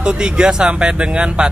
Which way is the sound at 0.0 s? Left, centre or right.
Centre.